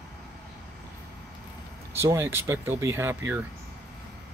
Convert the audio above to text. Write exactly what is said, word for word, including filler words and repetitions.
So I expect they'll be happier.